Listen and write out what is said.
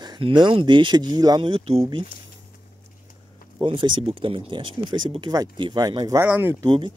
Não deixa de ir lá no YouTube. Ou no Facebook também tem. Acho que no Facebook vai ter, vai. Mas vai lá no YouTube.